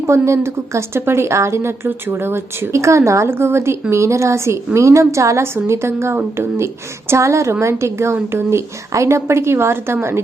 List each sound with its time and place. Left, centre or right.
0.0 s a woman's voice: right